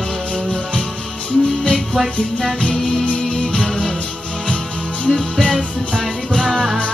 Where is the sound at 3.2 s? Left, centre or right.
Left.